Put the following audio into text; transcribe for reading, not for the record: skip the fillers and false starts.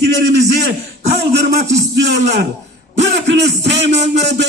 Kaldırmak istiyorlar. Bırakınız TMMOB.